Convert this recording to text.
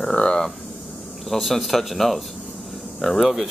There's no sense touching those. They're in real good